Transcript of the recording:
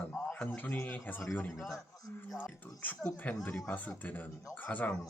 한준희 해설위원입니다. 또 축구 팬들이 봤을 때는 가장